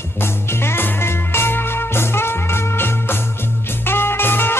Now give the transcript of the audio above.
(no speech)